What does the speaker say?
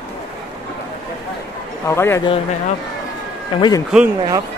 เราก็จะเดินไปครับ ยังไม่ถึงครึ่งเลยครับ